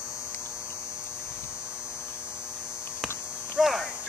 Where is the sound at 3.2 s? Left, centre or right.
Centre.